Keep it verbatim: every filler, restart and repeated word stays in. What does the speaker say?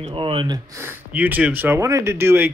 On YouTube. So I wanted to do a